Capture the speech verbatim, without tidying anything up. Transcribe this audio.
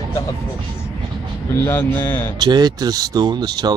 Bļa, nē. Četras stundas, čali.